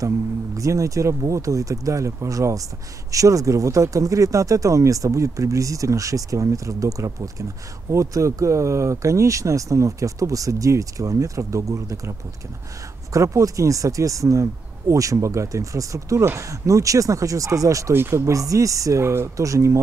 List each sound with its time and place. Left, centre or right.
0.6 s speech: right
17.9 s speech: right